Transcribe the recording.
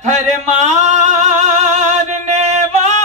पत्थर मारने।